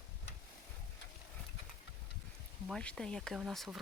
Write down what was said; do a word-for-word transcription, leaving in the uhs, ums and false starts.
Бачите, яке у нас.